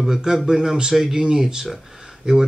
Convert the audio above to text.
Как бы нам соединиться. И вот.